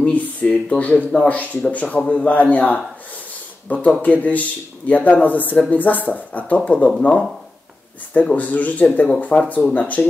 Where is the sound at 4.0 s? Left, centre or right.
Left.